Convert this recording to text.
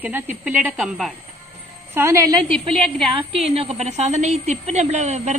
തിപ്പലിയുടെ കമ്പാണ്. സാധാരണ എല്ലാം തിപ്പലിയെ ഗ്രാഫ്റ്റ് ചെയ്യുന്നൊക്കെ പറയും. സാധാരണ ഈ തിപ്പലി നമ്മൾ വെറുതെ